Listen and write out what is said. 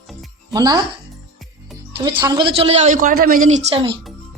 মোনা, তুমি স্নান করতে চলে যাও, ওই কড়াইটা মেজে নিচ্ছি আমি।